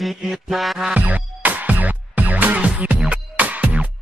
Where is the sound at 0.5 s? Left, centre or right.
Centre.